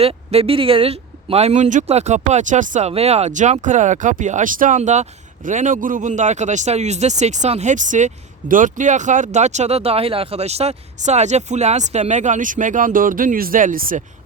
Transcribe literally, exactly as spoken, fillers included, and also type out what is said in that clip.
Ve biri gelir maymuncukla kapı açarsa veya cam kırarak kapıyı açtığı anda Renault grubunda arkadaşlar yüzde seksen hepsi dörtlü yakar, Dacia'da dahil arkadaşlar. Sadece Fluence ve Megane üç, Megane dördün yüzde ellisi.